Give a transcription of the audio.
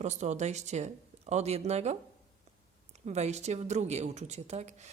Prostu odejście od jednego, wejście w drugie uczucie, tak?